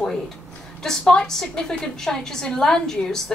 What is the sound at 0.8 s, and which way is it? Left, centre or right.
A woman's voice, centre.